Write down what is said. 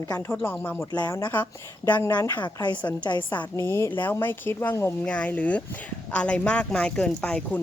การทดลองมาหมดแล้วนะคะ ดังนั้นหากใครสนใจศาสตร์นี้แล้วไม่คิดว่างมงายหรืออะไรมากมายเกินไปคุณ